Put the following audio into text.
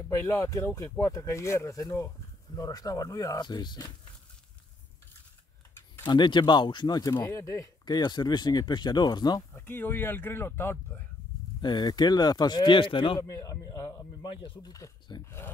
Vai là a tirâ jù chei cuatri che a jerin, se no no restava nuie altri. Sì, sì. A 'nd è ancje baucs, no? Ancjemò? Sì, che a servissin ai pescjadôrs, no? Achì o ai il grillo talpa. Chel al fâs fieste, no? Chel a mi mangja subit. Sì.